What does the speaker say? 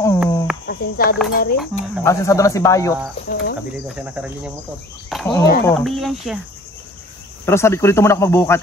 Oo. Asensado na rin. Asensado na si Bayot. Oo. Kabili daw siya ng sarili niyang motor. Oo, nakabili yan siya. Pero sabi ko dito muna ako magbuka.